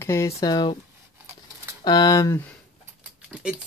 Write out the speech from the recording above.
Okay, so, it's